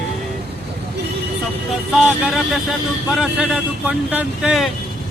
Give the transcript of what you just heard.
ಸಪ್ತ ಸಾಗರ ಬೆಸೆದು ಬರಸೆಳೆದುಕೊಂಡಂತೆ.